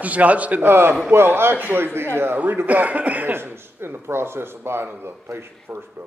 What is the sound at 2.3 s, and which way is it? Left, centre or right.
Speech, right.